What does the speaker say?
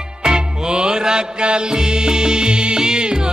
Ώρα καλή.